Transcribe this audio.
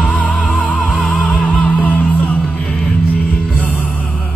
La forza che ci dà.